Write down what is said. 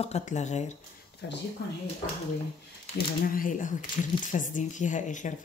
فقط لا غير. فرجيكم هي القهوة يا جماعة، هي القهوة كتير متفسدين فيها آخر.